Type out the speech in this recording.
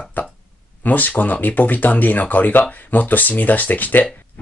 った。もしこのリポビタン D の香りがもっと染み出してきて、